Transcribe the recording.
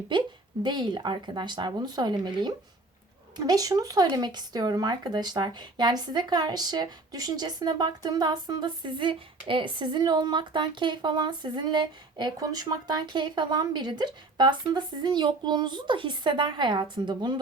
Gibi değil arkadaşlar. Bunu söylemeliyim. Ve şunu söylemek istiyorum arkadaşlar. Yani size karşı düşüncesine baktığımda aslında sizinle olmaktan keyif alan, sizinle konuşmaktan keyif alan biridir. Ve aslında sizin yokluğunuzu da hisseder hayatında. Bunu